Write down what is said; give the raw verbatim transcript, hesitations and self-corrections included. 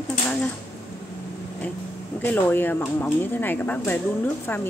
Các bác nhá. Đấy, những cái nồi mỏng mỏng như thế này các bác về đun nước pha mì.